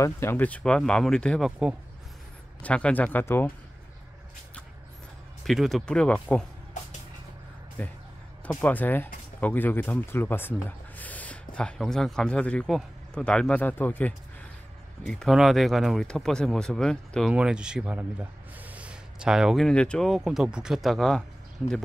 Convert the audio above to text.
양배추밭 마무리도 해봤고, 잠깐 잠깐 또 비료도 뿌려봤고, 네, 텃밭에 여기저기도 한번 둘러봤습니다. 자, 영상 감사드리고 또 날마다 또 이렇게 변화돼가는 우리 텃밭의 모습을 또 응원해 주시기 바랍니다. 자, 여기는 이제 조금 더 묵혔다가 이제.